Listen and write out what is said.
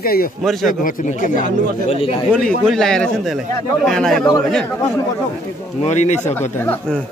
मरिसक्यो। गोली लागेको रहेछ नि त यसलाई, कहाँ लागेको हो होइन? मरि नै सक्यो त।